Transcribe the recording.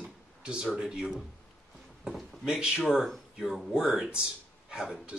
Deserted you. Make sure your words haven't deserted.